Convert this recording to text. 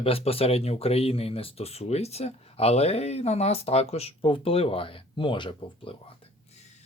Безпосередньо України і не стосується, але і на нас також повпливає, може повпливати.